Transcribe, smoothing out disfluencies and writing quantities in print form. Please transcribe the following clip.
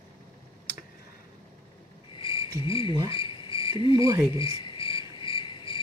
Timun buah ya guys.